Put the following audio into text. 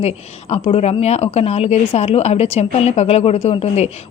అప్పుడు రమ్య ఒక 4-5 సార్లు ఆవిడ చెంపల్ని పగలగొడుతూ ఉంటుంది.